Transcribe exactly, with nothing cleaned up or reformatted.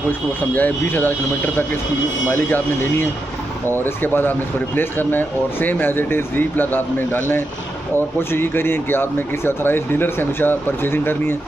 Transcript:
इसको समझाया, बीस हज़ार किलोमीटर तक इसकी माइलेज आपने लेनी है और इसके बाद आपने इसको रिप्लेस करना है और same as it is यही प्लग आपने डालना है। और कोशिश ये करिए कि आपने किसी ऑथराइज डीलर से हमेशा परचेजिंग करनी है।